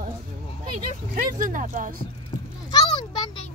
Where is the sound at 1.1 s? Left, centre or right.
Right.